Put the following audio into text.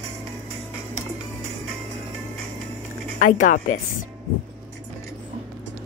I got this.